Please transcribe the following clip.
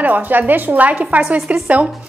Ó, já deixa o like e faz sua inscrição.